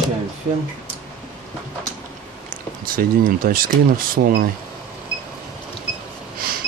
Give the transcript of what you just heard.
Включаем фен. Отсоединим тачскрин сломанный.